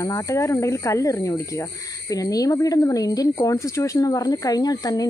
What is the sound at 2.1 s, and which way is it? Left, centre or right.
Speech, left.